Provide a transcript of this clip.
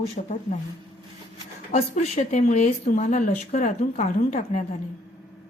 शकत नाही. अस्पृश्यतेमुळेच तुम्हाला लष्करातून काढून टाकण्यात आले.